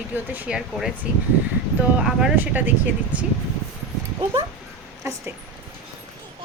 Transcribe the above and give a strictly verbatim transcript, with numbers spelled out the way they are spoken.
ভিডিওতে শেয়ার করেছি, তো আবারও সেটা দেখিয়ে দিচ্ছি। ও বা আস্তে।